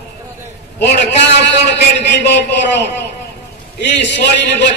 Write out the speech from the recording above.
बड़का आपणकेर जीव परण, ଇ ଶରୀର।